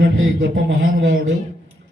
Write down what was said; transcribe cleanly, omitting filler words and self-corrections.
గొప్ప మహానుభావుడు.